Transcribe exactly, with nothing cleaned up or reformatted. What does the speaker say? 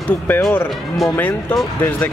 Tu peor momento desde